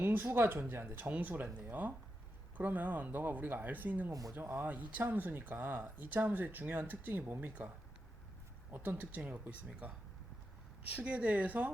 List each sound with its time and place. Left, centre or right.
0.0 s speech: right
8.7 s speech: right
10.9 s speech: centre